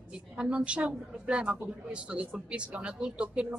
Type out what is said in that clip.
Ma non c'è un problema come questo che colpisca un adulto che non